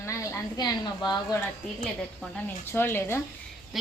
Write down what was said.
అందుకే మా బావ కూడా తీయట్లేదు పెట్టుకుంటా, నేను చూడలేదు.